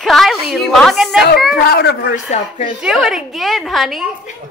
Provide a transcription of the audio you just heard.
Kylie She was so proud of herself, Chris. Do it again, honey.